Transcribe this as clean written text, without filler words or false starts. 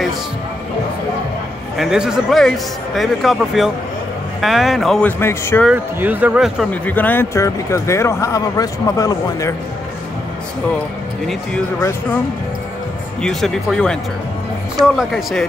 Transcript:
And this is the place, David Copperfield. And always make sure to use the restroom if you're gonna enter, because they don't have a restroom available in there. So you need to use the restroom. Use it before you enter. So like I said,